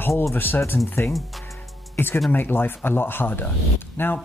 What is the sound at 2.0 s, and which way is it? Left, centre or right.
Speech, left.